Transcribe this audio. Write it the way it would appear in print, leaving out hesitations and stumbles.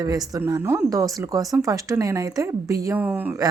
వేస్తున్నాను. దోశల కోసం ఫస్ట్ నేనైతే బియ్యం.